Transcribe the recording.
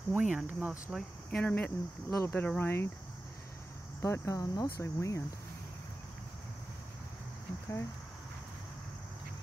Wind mostly. Intermittent little bit of rain, but mostly wind. Okay.